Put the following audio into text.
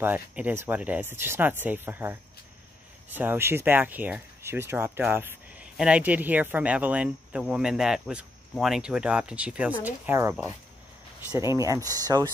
But it is what it is. It's just not safe for her. So she's back here. She was dropped off. And I did hear from Evelyn, the woman that was wanting to adopt, and she feels terrible. She said, Amy, I'm so